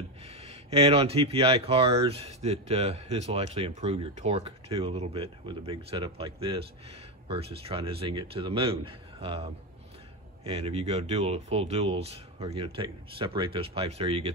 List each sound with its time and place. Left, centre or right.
0.2 s speech: right